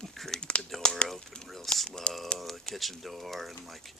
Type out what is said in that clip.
Creak the door open real slow, the kitchen door, and like